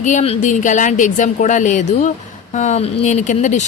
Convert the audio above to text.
దీనికి ఎలాంటి ఎగ్జామ్ కూడా లేదు. నేను కింద.